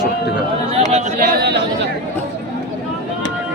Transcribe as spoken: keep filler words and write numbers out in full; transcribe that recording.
ষট্টি হাজার।